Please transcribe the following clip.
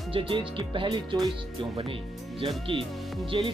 जजेज की पहली चॉइस क्यों बने, जबकि जेली।